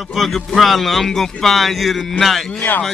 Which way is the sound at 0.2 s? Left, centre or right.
Centre.